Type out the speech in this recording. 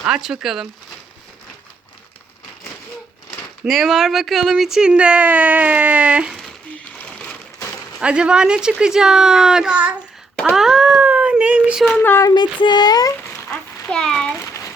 Aç bakalım. Ne var bakalım içinde? Acaba ne çıkacak? Var. Aa, neymiş onlar Mete? Asker.